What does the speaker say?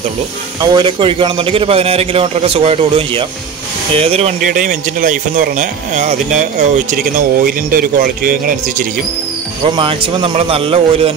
ആ ഓയിലൊക്കെ ഒഴിക്കുകയാണെന്നുണ്ടെങ്കിൽ ഒരു 10,000 കിലോമീറ്ററൊക്കെ സുഖമായിട്ട് ഓടുകയും ചെയ്യാം. ഏതൊരു വണ്ടിയുടെയും എഞ്ചിന്റെ ലൈഫ് എന്ന് പറഞ്ഞാൽ അതിന് ഒഴിച്ചിരിക്കുന്ന ഓയിലിന്റെ ഒരു ക്വാളിറ്റികളനുസരിച്ചിരിക്കും. അപ്പോൾ മാക്സിമം നമ്മൾ നല്ല ഓയിൽ തന്നെ.